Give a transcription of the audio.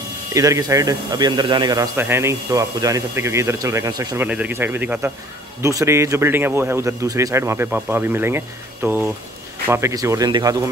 इधर की साइड अभी अंदर जाने का रास्ता है नहीं, तो आपको जा नहीं सकते क्योंकि इधर चल रहा है कंस्ट्रक्शन, वरना इधर की साइड भी दिखाता। दूसरी जो बिल्डिंग है वो है उधर दूसरी साइड, वहाँ पे पापा अभी मिलेंगे तो वहाँ पे किसी और दिन दिखा दूंगा।